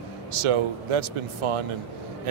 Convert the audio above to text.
So that's been fun. And